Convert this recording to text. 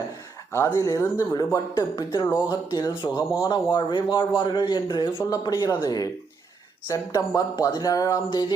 அதிலிருந்து விடுபட்டு பித்ருலோகத்தில் சுகமான வாழ்வை வாழ்வார்கள் என்று சொல்லப்படுகிறது. செப்டம்பர் 17ஆம் தேதி.